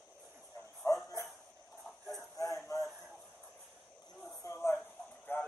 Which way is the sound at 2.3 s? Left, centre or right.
Left.